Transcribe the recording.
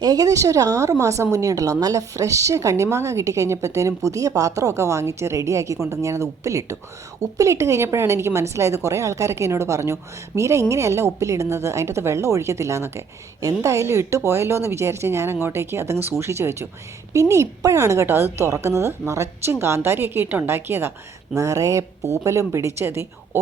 ഏകദേശം ഒരു 6 മാസം മുന്നേ ഉണ്ടല്ലോ, നല്ല ഫ്രഷ് കണ്ണിമാങ്ങ കിട്ടിക്കഴിഞ്ഞപ്പോഴത്തേനും പുതിയ പാത്രമൊക്കെ വാങ്ങിച്ച് റെഡിയാക്കിക്കൊണ്ട് ഞാനത് ഉപ്പിലിട്ടു. ഉപ്പിലിട്ട് കഴിഞ്ഞപ്പോഴാണ് എനിക്ക് മനസ്സിലായത്, കുറേ ആൾക്കാരൊക്കെ എന്നോട് പറഞ്ഞു, മീര ഇങ്ങനെയല്ല ഉപ്പിലിടുന്നത്, അതിന്റെ അകത്ത് വെള്ളം ഒഴിക്കത്തില്ല എന്നൊക്കെ. എന്തായാലും ഇട്ട് പോയല്ലോ എന്ന് വിചാരിച്ച് ഞാൻ അങ്ങോട്ടേക്ക് അതങ്ങ് സൂക്ഷിച്ച് വെച്ചു. പിന്നെ ഇപ്പോഴാണ് കേട്ടോ അത് തുറക്കുന്നത്. നിറച്ചും കാന്താരിയൊക്കെ ഇട്ടുണ്ടാക്കിയതാണ്. നിറയെ പൂപ്പലും പിടിച്ചത്.